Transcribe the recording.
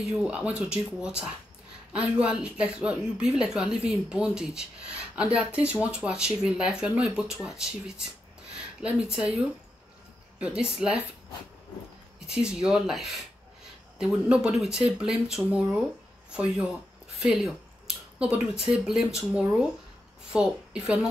You want to drink water, and you are like, you behave like you are living in bondage, and there are things you want to achieve in life, you are not able to achieve it. Let me tell you, this life, it is your life. Nobody will take blame tomorrow for your failure. Nobody will take blame tomorrow for if you're not.